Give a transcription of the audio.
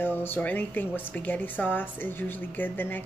Or anything with spaghetti sauce is usually good the next